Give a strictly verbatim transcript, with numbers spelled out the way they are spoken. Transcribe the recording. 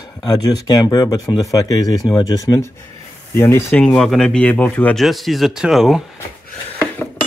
Adjust camber, but from the factory there is no adjustment. The only thing we're gonna be able to adjust is the toe.